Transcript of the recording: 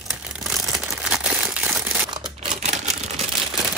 (no speech)